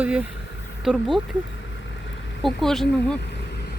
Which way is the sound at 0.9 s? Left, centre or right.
Centre.